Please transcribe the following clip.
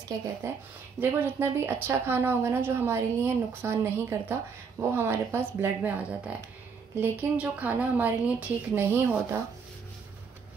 क्या कहता है, देखो जितना भी अच्छा खाना होगा ना जो हमारे लिए नुकसान नहीं करता वो हमारे पास ब्लड में आ जाता है, लेकिन जो खाना हमारे लिए ठीक नहीं होता।